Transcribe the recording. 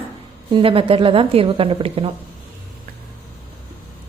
இந்த மெத்தடில் தான் தீர்வு கண்டுபிடிக்கணும்.